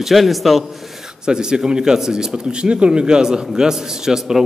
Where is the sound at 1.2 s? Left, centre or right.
Centre.